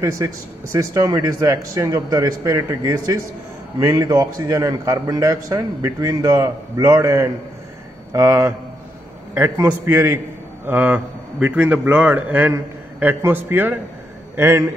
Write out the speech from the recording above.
System, it is the exchange of the respiratory gases, mainly the oxygen and carbon dioxide, between the blood and atmospheric, between the blood and atmosphere, and